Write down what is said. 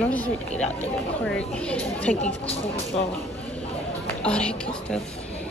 I'm just ready to get out there record, take these clothes off, all that good stuff.